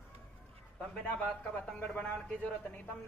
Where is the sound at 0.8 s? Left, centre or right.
Centre.